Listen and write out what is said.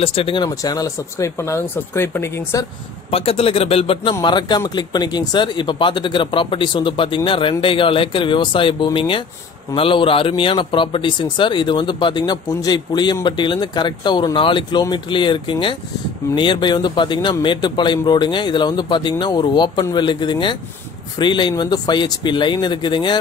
எஸ்டேட்டுங்க. நம்ம சேனலை சப்ஸ்கிரைப் பண்ணாதவங்க சப்ஸ்கிரைப் பண்ணிக்கிங்க சார். பக்கத்தில் இருக்கிற பெல் பட்டனை மறக்காம கிளிக் பண்ணிக்கிங்க சார். இப்போ பார்த்துட்டு இருக்கிற ப்ராப்பர்ட்டிஸ் வந்து பார்த்தீங்கன்னா 2.25 ஏக்கர் விவசாய பூமிங்க. நல்ல ஒரு அருமையான ப்ராப்பர்ட்டிஸுங்க சார். இது வந்து பார்த்தீங்கன்னா புஞ்சை புளியம்பட்டியிலேருந்து கரெக்டாக ஒரு 4 கிலோமீட்டர்லேயே இருக்குங்க. நியர்பை வந்து பார்த்தீங்கன்னா மேட்டுப்பாளையம் ரோடுங்க. இதில் வந்து பார்த்தீங்கன்னா ஒரு ஓப்பன் வெல் இருக்குதுங்க. ஃப்ரீ லைன் வந்து 5 HP line இருக்குதுங்க.